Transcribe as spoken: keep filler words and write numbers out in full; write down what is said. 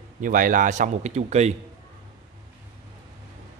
Như vậy là xong một cái chu kỳ.